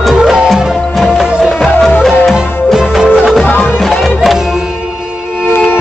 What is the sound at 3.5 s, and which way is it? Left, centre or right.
Music, left.